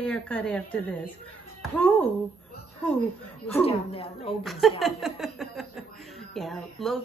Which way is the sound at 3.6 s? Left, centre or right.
Centre.